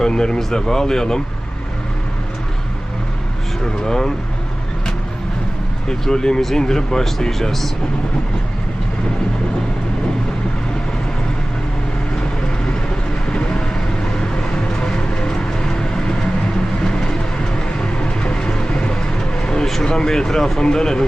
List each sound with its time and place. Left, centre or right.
0.0 s speech: centre
3.8 s speech: centre
5.9 s speech: centre
13.3 s vehicle: left
15.1 s vehicle: left
17.7 s vehicle: left
19.8 s speech: centre